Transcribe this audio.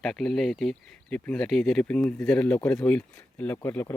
टाकलेले आहे ते रिपिंगसाठी. ते रिपिंग जर लवकरच होईल तर लवकर लवकर.